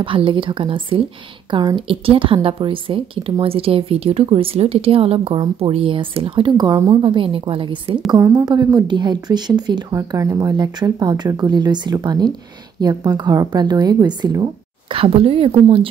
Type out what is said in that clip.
ভাল লাগি থকা নাছিল, কাৰণ এতিয়া ঠাণ্ডা পৰিছে, কিন্তু মই যেতিয়া এই ভিডিঅ'টো কৰিছিলোঁ তেতিয়া অলপ গৰম পৰিয়ে আছিল। হয়তো গৰমৰ বাবে এনেকুৱা লাগিছিল। গৰমৰ বাবে মোৰ ডিহাইড্ৰেশ্যন ফিল হোৱাৰ কাৰণে মই ইলেক্ট্ৰেল পাউডাৰ গুলি লৈছিলোঁ পানীত। ইয়াক মই ঘৰৰ পৰা লৈয়ে গৈছিলোঁ। খাবলৈও একো মন।